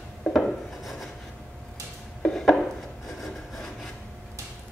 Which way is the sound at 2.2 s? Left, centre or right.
Centre.